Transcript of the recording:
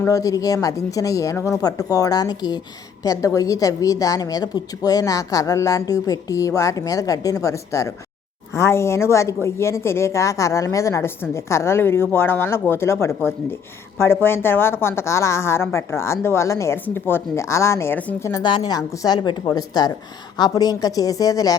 తిరిగే మదించిన ఏనుగును పట్టుకోవడానికి పెద్ద గొయ్యి తవ్వి దాని మీద పుచ్చిపోయిన కర్రల్లాంటివి పెట్టి వాటి మీద గడ్డిని పరుస్తారు. ఆ ఏనుగు అది గొయ్యి అని తెలియక ఆ కర్రల మీద నడుస్తుంది. కర్రలు విరిగిపోవడం వలన గోతిలో పడిపోతుంది. పడిపోయిన తర్వాత కొంతకాలం ఆహారం పెట్టరు. అందువల్ల నీరసించిపోతుంది. అలా నీరసించిన దానిని అంకుశాలు పెట్టి పొడుస్తారు. అప్పుడు ఇంకా చేసేది లేక.